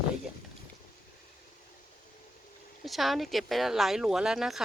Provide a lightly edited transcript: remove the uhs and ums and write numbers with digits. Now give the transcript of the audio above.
เยอะแยะ เมื่อเช้านี่เก็บไปหลายหลัวแล้วนะคะ